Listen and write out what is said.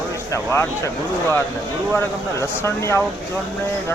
24ના વાર છે ગુરુવાર ને ગુરુવારે તમને લસણની આવક તમને.